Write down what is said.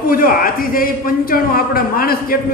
જો હાથી છે એ 95 આપણા માણસ જેટલું.